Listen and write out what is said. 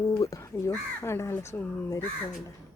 പൂവ്, അയ്യോ അവിടെ നല്ല സുന്ദരി പൂവുണ്ട്.